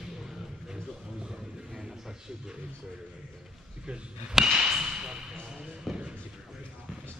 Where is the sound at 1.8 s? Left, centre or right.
Centre.